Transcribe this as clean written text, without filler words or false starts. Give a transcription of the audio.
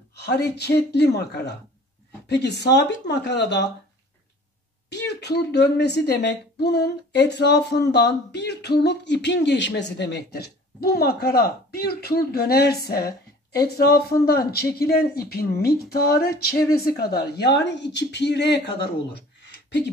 Hareketli makara. Peki sabit makarada bir tur dönmesi demek bunun etrafından bir turluk ipin geçmesi demektir. Bu makara bir tur dönerse etrafından çekilen ipin miktarı çevresi kadar, yani 2 pi r kadar olur. Peki.